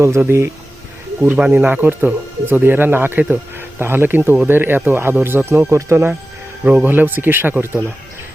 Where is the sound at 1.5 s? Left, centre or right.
Right.